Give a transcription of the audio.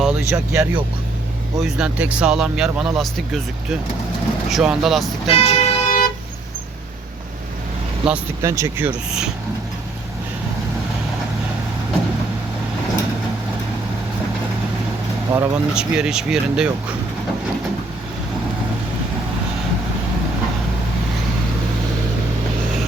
Bağlayacak yer yok. O yüzden tek sağlam yer bana lastik gözüktü. Şu anda lastikten çekiyoruz. Arabanın hiçbir yeri hiçbir yerinde yok.